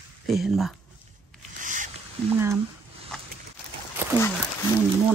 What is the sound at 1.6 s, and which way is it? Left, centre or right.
Zipper, right.